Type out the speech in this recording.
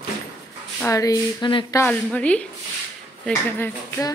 আর এইখানে একটা আলমারি, এখানে একটা।